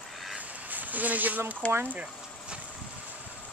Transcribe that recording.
You gonna give them corn? Here.